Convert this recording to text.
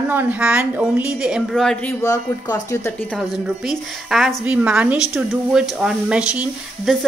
On hand, only the embroidery work would cost you 30,000 rupees. As we managed to do it on machine, this